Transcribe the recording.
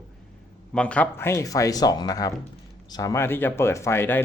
บังคับให้ไฟส่องนะครับ สามารถที่จะเปิดไฟได้